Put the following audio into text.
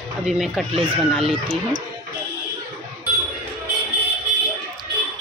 अभी मैं कटलेट्स बना लेती हूँ।